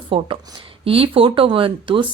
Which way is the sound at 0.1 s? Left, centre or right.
Right.